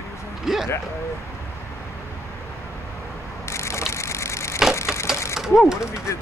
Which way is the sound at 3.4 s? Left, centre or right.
Left.